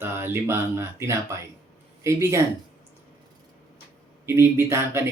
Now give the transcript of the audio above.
limang tinapay. Kaibigan, iniimbitahan ka ni